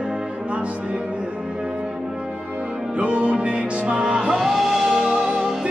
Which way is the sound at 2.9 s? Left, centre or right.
Right.